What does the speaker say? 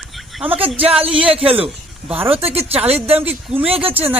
আমাকে জ্বালিয়ে খেলো। ভারতে কি চালের দাম কি কমে গেছে না?